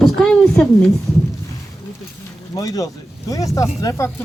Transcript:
Спускаємося вниз. Moi drodzy, tu jest ta strefa,